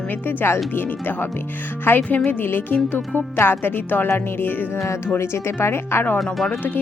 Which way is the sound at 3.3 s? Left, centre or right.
Left.